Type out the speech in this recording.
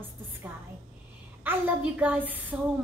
The sky. I love you guys so